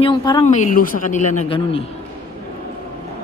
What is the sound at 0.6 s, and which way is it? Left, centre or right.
Speech, left.